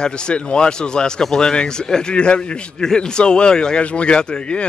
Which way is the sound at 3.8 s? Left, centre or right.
Left.